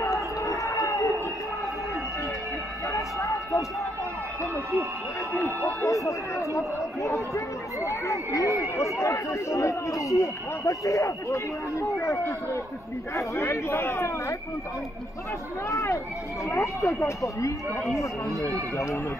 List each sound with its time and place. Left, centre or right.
0.0 s basketball bounce: left
2.9 s a sound: left
5.7 s speech: left
15.7 s speech: left